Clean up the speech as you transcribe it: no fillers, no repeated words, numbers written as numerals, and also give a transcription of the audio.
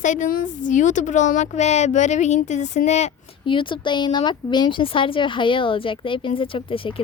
Olmasaydınız YouTuber olmak ve böyle bir Hint dizisini YouTube'da yayınlamak benim için sadece bir hayal olacaktı. Hepinize çok teşekkür.